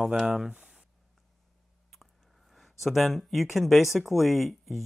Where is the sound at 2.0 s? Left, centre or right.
Centre.